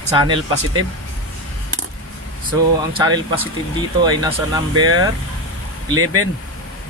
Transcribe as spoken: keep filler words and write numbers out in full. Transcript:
Channel positive. So ang channel positive dito ay nasa number eleven.